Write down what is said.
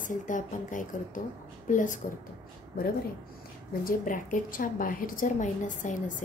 असेल तर आपण काय करतो? प्लस करतो, बरोबर आहे. म्हणजे ब्रॅकेटच्या बाहेर जर मायनस साईन असेल.